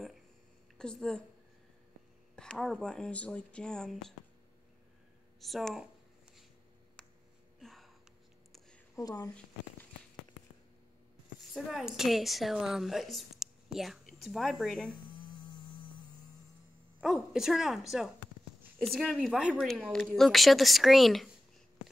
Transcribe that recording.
Because the power button is like jammed. So, hold on. So guys. Okay, so, yeah. It's vibrating. Oh, it turned on. So, it's going to be vibrating while we do this. Luke, show the screen.